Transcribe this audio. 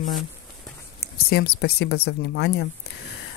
Всем спасибо за внимание.